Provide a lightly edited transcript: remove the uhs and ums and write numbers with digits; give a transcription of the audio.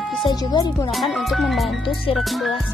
Bisa juga digunakan untuk membantu sirkulasi.